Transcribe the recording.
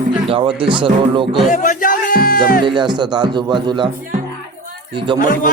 गावातील सर्व लोक जमलेले असतात आजूबाजूला. ही गंमत.